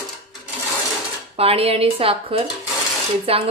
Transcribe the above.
पाणी आणि साखर हे चांगलं.